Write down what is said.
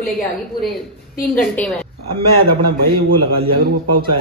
लेके आ गई पूरे 3 घंटे में। अब मैं तो अपना भाई वो लगा लिया अगर वो पाउच।